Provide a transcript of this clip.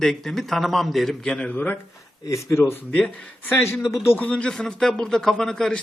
Denklemi tanımam derim genel olarak, espri olsun diye. Sen şimdi bu 9. sınıfta burada kafanı karıştır.